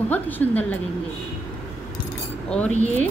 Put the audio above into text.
बहुत ही सुंदर लगेंगे। और ये।